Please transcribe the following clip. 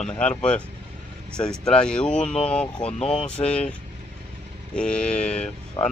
Manejar, pues se distrae uno, conoce.